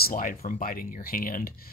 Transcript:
Slide from biting your hand.